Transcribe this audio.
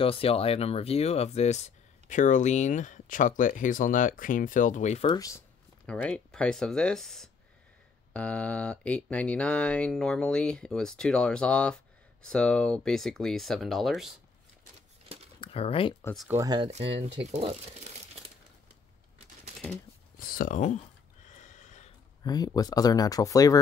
Go see all item review of this Pirouline chocolate hazelnut cream filled wafers. All right, price of this, $8.99 normally. It was $2 off, so basically $7. All right, let's go ahead and take a look. Okay, so, all right, with other natural flavors.